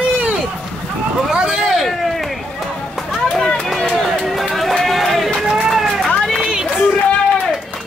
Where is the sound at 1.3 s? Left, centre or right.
Right.